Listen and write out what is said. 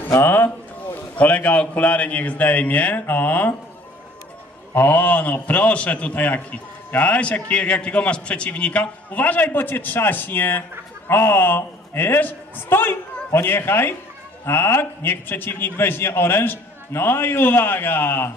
O, kolega okulary niech zdejmie. O, o, no proszę tutaj jaki. Jaś, jakiego masz przeciwnika? Uważaj, bo cię trzaśnie. O, wiesz? Stój, poniechaj. Tak, niech przeciwnik weźmie oręż. No i uwaga.